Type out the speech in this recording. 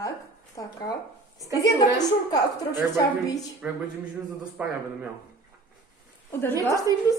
Taka. Jest jedna koszulka, o którą się chciałam bić. Jak będzie mi zimno, to do spania będę miał. Uderzyła? Nie chcesz tej bluzy?